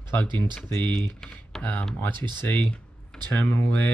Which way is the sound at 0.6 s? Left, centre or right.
Centre.